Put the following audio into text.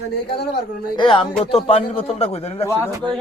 এই আমগো তো পানির বোতলটা কই জানি রাখছি।